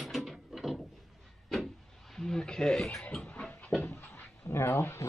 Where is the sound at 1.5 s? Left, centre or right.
Centre.